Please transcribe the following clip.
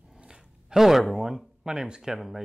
Hello everyone, my name is Kevin.